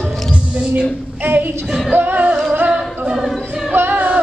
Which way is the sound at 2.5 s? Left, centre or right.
Right.